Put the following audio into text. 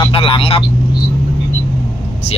ครับด้านหลังครับ เสีย